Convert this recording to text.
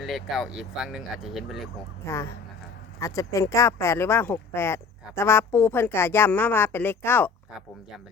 เลข9อีกฝั่งหนึ่งอาจจะเห็นเป็นเลข6 ค่ะ นะครับ อาจจะเป็น98หรือว่า68 ครับ แต่ว่าปูเพิ่นก็ย้ำมาว่าเป็นเลข9 ครับผมย้ำเป็น